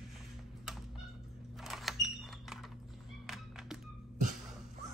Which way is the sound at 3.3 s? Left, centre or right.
Centre.